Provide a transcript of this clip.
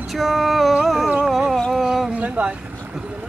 Cong.